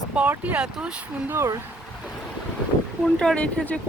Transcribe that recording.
স্পটই এত সুন্দর, কোনটা রেখে যে।